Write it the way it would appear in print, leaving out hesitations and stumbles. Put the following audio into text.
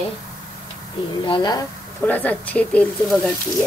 तेल डाला, थोड़ा सा अच्छे तेल से बघारती है।